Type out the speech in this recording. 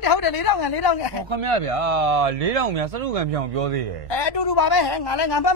ဟုတ်တယ်4000ကန်4000ကန်။ ဟောခင်ဗျာဗျာ4000များစတုကံပြောင်ပြောသေးတယ်။ အဲအတူတူပါပဲဟဲ့ငါလည်းငါဖတ်။